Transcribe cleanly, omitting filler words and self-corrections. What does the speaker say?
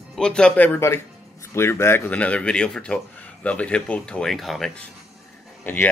What's up, everybody? Spleeter back with another video for Velvet Hippo Toy and Comics. And yeah,